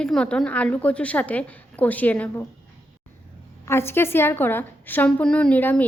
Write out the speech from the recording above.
মতন আলু কচুর সাথে কষিয়ে নেব। আজকে শেয়ার করা সম্পূর্ণ নিরামিষ।